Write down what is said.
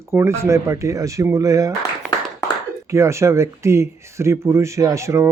कोणीच नाही पाठी, अशी मुलं ह्या किंवा अशा व्यक्ती, स्त्री पुरुष या आश्रमामध्ये.